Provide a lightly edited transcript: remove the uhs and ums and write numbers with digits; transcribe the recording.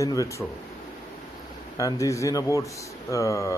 In vitro. And these xenobots